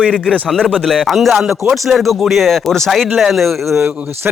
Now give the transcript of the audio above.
இருக்கிற சந்தர்ப்பத்துல அங்க அந்த கோர்ட்ஸ்ல இருக்கக்கூடிய ஒரு சைட்ல அந்த